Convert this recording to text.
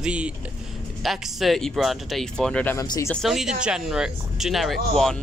The X30 brand today, 400 MMCs. I still need a generic one.